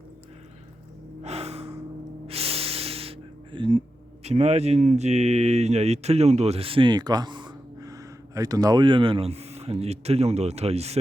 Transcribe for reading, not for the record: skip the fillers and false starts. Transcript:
비 맞은 지 이제 이틀 정도 됐으니까 아직도 나오려면은 한 이틀 정도 더 있어야.